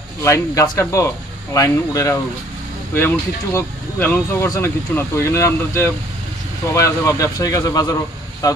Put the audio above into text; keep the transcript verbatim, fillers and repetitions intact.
Line গাছ কাটবো, line উড়ে রাখবো, তো এমন কিচ্ছু অ্যানাউন্সও করছে না, কিচ্ছু না। তো এখানে আমরা যে সবাই আছে বা ব্যবসায়িক আছে বাজারও, তারা।